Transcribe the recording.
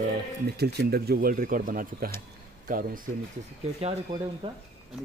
निखिल चिंडक जो world record बना चुका है कारों से नीचे से, क्या रिकॉर्ड है उनका?